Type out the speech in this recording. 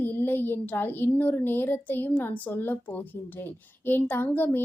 இல்லை என்றால் இன்னொரு நேரத்தையும் நான் சொல்லப் போகின்றேன். என் தங்கமே.